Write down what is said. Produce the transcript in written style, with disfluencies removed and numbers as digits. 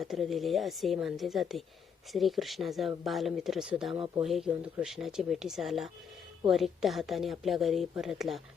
पात्र दिले असे मानले जाते. श्रीकृष्णाचा बालमित्र सुदामा पोहे घेऊन कृष्णाच्या भेटीस आला व रिक्त हाताने आपल्या घरी परतला.